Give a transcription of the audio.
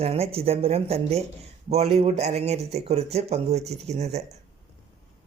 ചിദംബരം തന്റെ ബോളിവുഡ് അരങ്ങേറ്റത്തെക്കുറിച്ച് പങ്കുവച്ചിരിക്കുന്നത്.